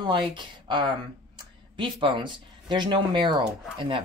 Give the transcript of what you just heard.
Unlike beef bones, there's no marrow in that.